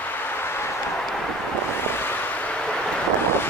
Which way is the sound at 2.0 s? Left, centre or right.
Left.